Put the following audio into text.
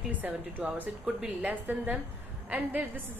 72 hours. It could be less than them, and this is